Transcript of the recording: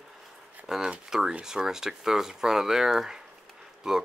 And then 3. So we're going to stick those in front of there. A little